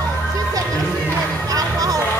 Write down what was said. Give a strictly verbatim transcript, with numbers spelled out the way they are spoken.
She said she ready. I won't.